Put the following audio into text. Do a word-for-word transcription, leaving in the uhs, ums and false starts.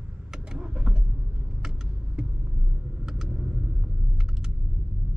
(no speech)